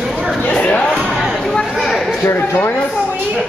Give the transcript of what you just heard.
Yeah? Care to join us?